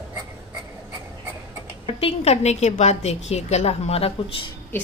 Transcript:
Cutting करने के बाद देखिए गला हमारा कुछ इस।